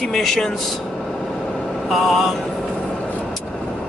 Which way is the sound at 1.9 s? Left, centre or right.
Centre.